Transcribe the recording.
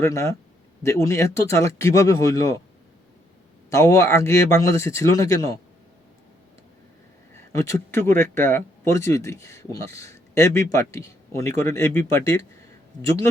না যে উনি এত চালাক কিভাবে হইল, তাও আগে বাংলাদেশে ছিল না কেন? আমি ছোট্ট করে একটা পরিচয় দিই ওনার। এবি পার্টি, উনি করেন এবি পার্টির যুগ্ম।